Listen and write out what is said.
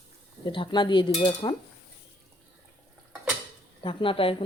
ঢাকনা দিয়ে দিব এখন। ঢাকনাটা এখন।